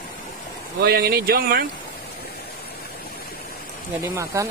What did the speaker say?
Oh, yang ini jong, Mang. Nggak dimakan.